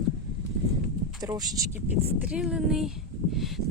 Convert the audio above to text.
Трошечки підстрілений.